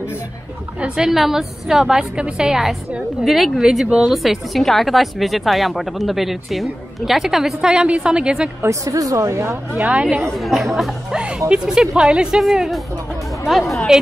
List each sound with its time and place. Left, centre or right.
0.7 s a woman's voice: centre
8.6 s a woman's voice: right
9.8 s speech: centre
10.3 s a woman's voice: centre
11.1 s a woman's voice: centre